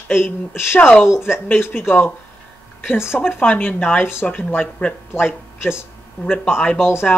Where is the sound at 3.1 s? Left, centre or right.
Left.